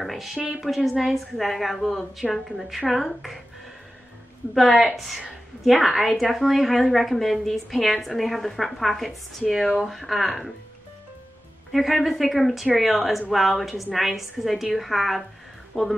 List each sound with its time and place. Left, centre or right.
0.0 s a sound: centre
0.5 s a woman's voice: centre
4.6 s a woman's voice: centre
11.7 s a woman's voice: centre
15.7 s speech: left